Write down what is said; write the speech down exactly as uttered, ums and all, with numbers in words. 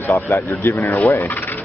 Off that, you're giving it away.